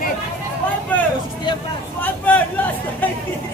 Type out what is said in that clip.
Swiper! Swiper! Last.